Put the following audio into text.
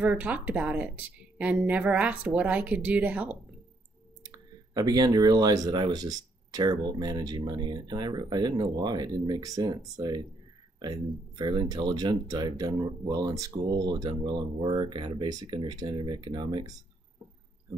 Talked about it and never asked what I could do to help. I began to realize that I was just terrible at managing money, and I didn't know why. It didn't make sense. I'm fairly intelligent. I've done well in school. I've done well in work. I had a basic understanding of economics.